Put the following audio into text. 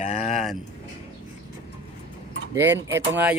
Yan. Then, ito nga.